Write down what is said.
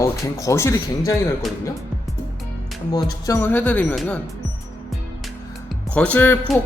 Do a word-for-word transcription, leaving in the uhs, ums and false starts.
어, 거실이 굉장히 넓거든요. 한번 측정을 해드리면은 거실 폭.